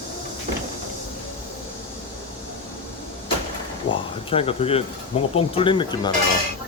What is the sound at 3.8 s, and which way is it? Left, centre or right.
Speech, centre.